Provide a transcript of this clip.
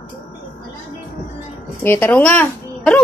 Okay, tarunga. Tarong.